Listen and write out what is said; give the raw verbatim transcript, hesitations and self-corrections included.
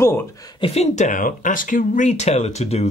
But if in doubt, ask your retailer to do